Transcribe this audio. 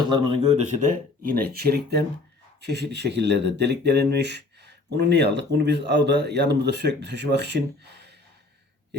Bıçaklarımızın gövdesi de yine çelikten çeşitli şekillerde deliklenmiş. Bunu niye aldık? Bunu biz avda yanımızda sürekli taşımak için.